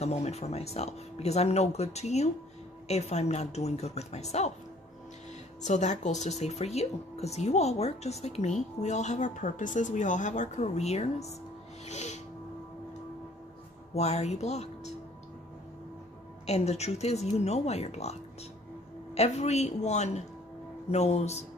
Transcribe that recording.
A moment for myself, because I'm no good to you if I'm not doing good with myself. So that goes to say for you, because you all work just like me. We all have our purposes. We all have our careers. Why are you blocked? And the truth is, you know why you're blocked. Everyone knows.